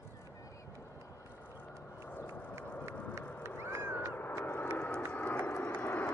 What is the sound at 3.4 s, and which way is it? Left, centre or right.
Cat, right.